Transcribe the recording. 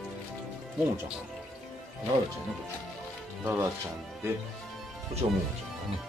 ももちゃんかな。ララちゃんね、こっち。ララちゃんで、こっちがももちゃんだね。